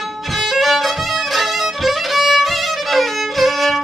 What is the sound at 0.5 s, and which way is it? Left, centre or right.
Violin, centre.